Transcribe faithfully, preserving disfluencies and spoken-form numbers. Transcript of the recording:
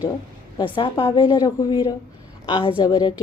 कसा पावेल रघुवीर? आजवर.